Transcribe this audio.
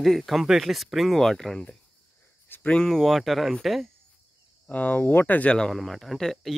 ఇది completely spring water అండి. Spring water అంటే ఊట జలం అన్నమాట. అంటే.